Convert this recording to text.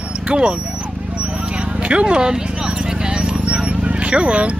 Go on. Come on. Come on.